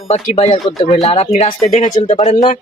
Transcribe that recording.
বা কি বাজার করতে পারলে, আর আপনি রাস্তায় দেখে চলতে পারেন না।